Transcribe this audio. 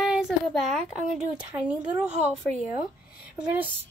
Guys, welcome back. I'm going to do a tiny little haul for you. We're going to